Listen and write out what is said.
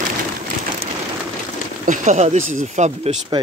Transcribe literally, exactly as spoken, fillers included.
This is a fabulous space.